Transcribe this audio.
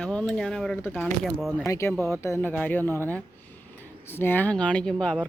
സ്നേഹമൊന്നും ഞാൻ അവരുടെ അടുത്ത് കാണിക്കാൻ പോകുന്നില്ല. കാണിക്കാൻ പോകാത്തതിന്റെ കാര്യമെന്ന് പറഞ്ഞാൽ, സ്നേഹം കാണിക്കുമ്പോൾ അവർ.